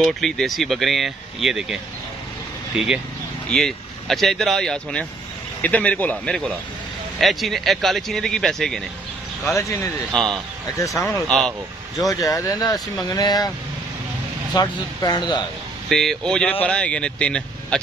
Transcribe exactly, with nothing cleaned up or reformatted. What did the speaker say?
Totally देसी बकरे हैं, ये देखें, ठीक है। ये अच्छा, इधर आ यार सोनिया, इधर मेरे को ला, मेरे को ला। ए चीने, ए काले चीने के की पैसे हैगे ने? काले चीने दे? हाँ। अच्छा, सामने होता। आहो। जो जायज़ है ना, असी मंगने आ सट्ठ पैंठ हज़ार। ते ओह् जेह्ड़े परां हैगे ने तिन्न।